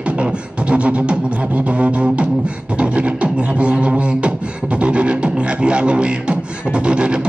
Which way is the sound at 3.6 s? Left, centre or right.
Right.